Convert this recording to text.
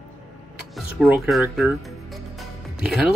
Squirrel character. He kind of